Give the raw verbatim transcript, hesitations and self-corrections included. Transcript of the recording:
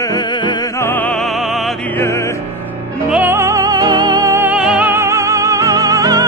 Nadie más.